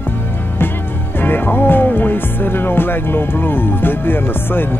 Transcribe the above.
And they always said they don't like no blues. They be in a certain